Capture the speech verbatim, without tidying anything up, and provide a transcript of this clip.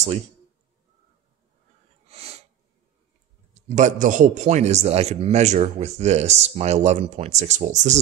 But the whole point is that I could measure with this my eleven point six volts. This is